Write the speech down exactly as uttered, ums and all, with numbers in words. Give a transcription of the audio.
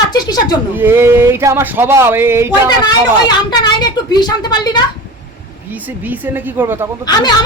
খাচ্ছিস কিসের জন্য? এইটা আমার স্বভাব, এইটা আমার ওইটা নাই, স্বভাব। ওই আমটা নাই, একটু বিষ আনতে পারলি না? বিষ বিষ এনে কি করবে তখন তো আমি।